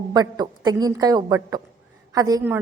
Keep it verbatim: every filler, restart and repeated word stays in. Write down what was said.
ಒಬ್ಬಟ್ಟು, ತೆಂಗಿನಕಾಯಿ ಒಬ್ಬಟ್ಟು ಅದು ಹೇಗೆ.